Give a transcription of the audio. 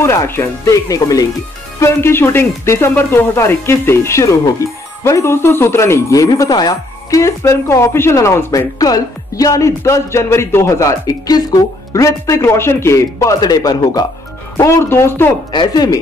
Action देखने को मिलेंगी। फिल्म की शूटिंग दिसंबर 2021 से शुरू होगी। वही दोस्तों, सूत्र ने यह भी बताया कि इस फिल्म का ऑफिशियल अनाउंसमेंट कल यानी 10 जनवरी 2021 को ऋतिक रोशन के बर्थडे पर होगा। और दोस्तों, ऐसे में